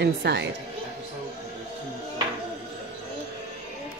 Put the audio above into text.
Inside.